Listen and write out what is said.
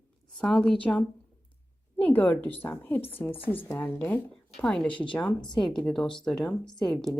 sağlayacağım. Ne gördüysem hepsini sizlerle paylaşacağım sevgili dostlarım, sevgili.